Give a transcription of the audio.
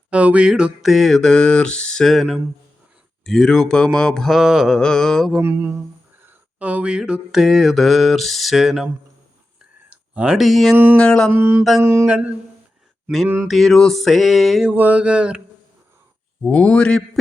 അവിടുത്തെ ദർശനം നിരുപമഭാവം അവിടുത്തെ ദർശനം. അടിയങ്ങളന്തങ്ങൾ നിൻ തിരുസേവകർ. ഊരി.